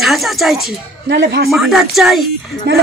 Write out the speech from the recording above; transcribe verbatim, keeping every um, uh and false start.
সাজা চাইছি, নাহলে মার্ডার চাই।